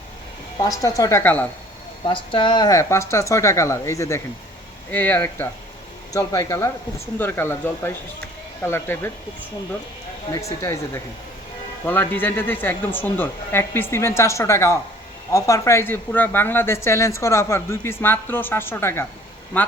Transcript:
পাঁচটা ছয়টা কালার, পাঁচটা, হ্যাঁ, পাঁচটা ছয়টা কালার। এই যে দেখেন, এই আরেকটা জলপাই কালার, খুব সুন্দর কালার, জলপাই কালার টাইপের, খুব সুন্দর মেক্সিটা। এই যে দেখেন, গলার ডিজাইনটা দেখছি একদম সুন্দর। এক পিস নেবেন 400 টাকা, অফার প্রাইসে, পুরো বাংলাদেশ চ্যালেঞ্জ করা অফার। দুই পিস মাত্র 700 টাকা।